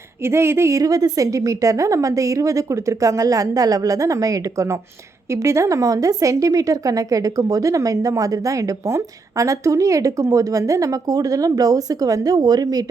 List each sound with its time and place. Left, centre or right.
0.3 s a woman's voice: right